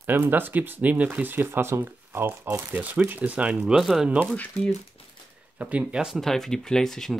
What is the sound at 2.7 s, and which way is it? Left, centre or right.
Speech, right.